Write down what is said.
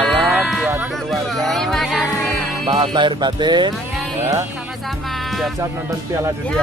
Salam buat keluarga. Terima kasih. Maaf lahir batin. Ya. Sama-sama. Siap-siap nonton Piala Dunia.